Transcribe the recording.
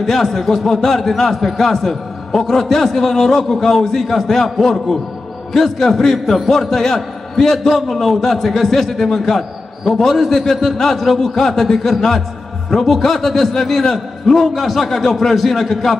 Deasă, gospodar din astă casă, ocrotească-vă norocul că auzi că tăia porcul. Câscă friptă, porc tăiat, fie Domnul lăudat, se găsește de mâncat. Coborâți de pe târnați vreo bucată de cârnați, vreo bucată de slănină, lungă așa ca de o prăjină, cât ca.